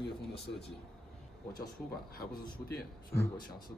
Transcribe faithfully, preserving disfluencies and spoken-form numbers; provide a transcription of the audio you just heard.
业风的设计。我叫出版，还不是书店，所以我想是。